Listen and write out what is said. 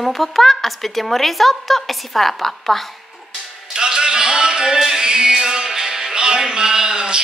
Papà, aspettiamo il risotto e si fa la pappa.